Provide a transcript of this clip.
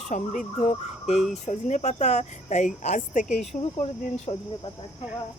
সমৃদ্ধ এই সজনে পাতা। তাই আজ থেকেই শুরু করে দিন সজনে পাতা খাওয়া।